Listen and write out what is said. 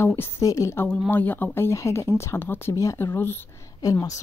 أو السائل أو المية أو اي حاجة انت هتغطي بيها الرز المصري.